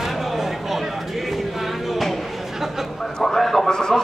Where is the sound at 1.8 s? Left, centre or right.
Centre.